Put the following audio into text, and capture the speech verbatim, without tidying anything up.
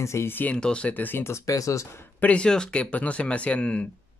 seiscientos, setecientos pesos, precios que pues no se me hacían.